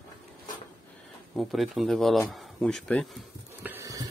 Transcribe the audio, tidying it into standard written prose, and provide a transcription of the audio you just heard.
Am oprit undeva la 11.